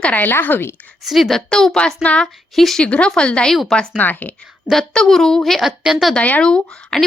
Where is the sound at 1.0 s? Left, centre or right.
Centre.